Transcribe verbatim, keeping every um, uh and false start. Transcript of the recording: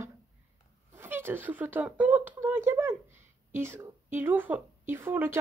Vite, souffle Tom, on retourne dans la cabane. Il, il ouvre, il fourre le.